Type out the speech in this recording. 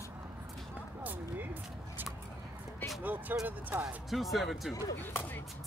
That's all we need. A little turn of the tide. 2-7-2.